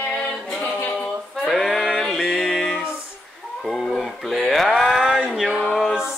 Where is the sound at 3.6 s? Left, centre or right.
Centre.